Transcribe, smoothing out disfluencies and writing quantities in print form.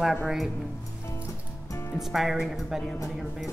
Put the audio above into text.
Collaborate and inspiring everybody and letting everybody.